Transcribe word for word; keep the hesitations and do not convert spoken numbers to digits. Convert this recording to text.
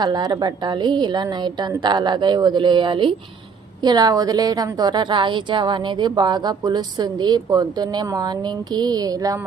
చల్లారబెట్టాలి. ఇలా నైట్ అంతా అలాగే వదిలేయాలి. ఇలా వదిలేయడం ద్వారా రాగి జావ అనేది బాగా పులుస్తుంది. పొద్దున్నే మార్నింగ్కి ఇలా.